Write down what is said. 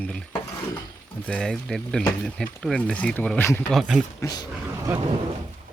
ಮತ್ತು ಎಡ್ಡು ನೆಟ್ಟು రెండు ಸೀಟು ಬರ.